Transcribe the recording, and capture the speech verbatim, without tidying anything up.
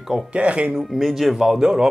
Qualquer reino medieval da Europa.